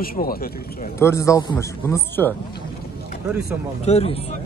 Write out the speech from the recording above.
Болгон. 460. Бунусучу? 400 сом болду. 400.